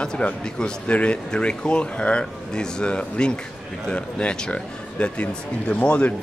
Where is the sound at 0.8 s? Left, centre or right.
Left.